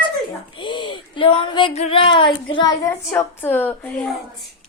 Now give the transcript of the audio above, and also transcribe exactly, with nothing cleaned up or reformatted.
Leon ve Gray. Gray'dan çoktu. Evet.